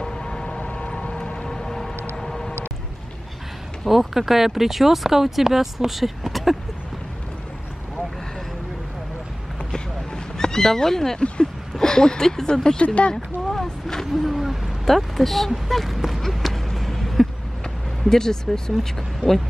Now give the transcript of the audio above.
Ох, какая прическа у тебя, слушай. Довольна? Ой, ты не задуши меня. Это так классно было. Так ты ж. Держи свою сумочку. Ой.